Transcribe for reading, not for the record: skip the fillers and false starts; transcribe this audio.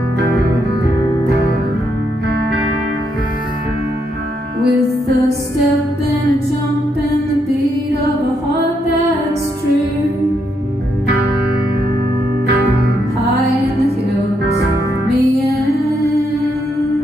With a step and a jump and the beat of a heart that's true. High in the hills, me and